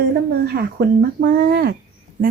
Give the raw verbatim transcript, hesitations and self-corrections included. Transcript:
ละเมอหาคุณมากๆ และ